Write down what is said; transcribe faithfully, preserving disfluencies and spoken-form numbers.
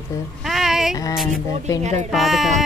Hi. அந்த பெண்கள் பாதுகாப்பு.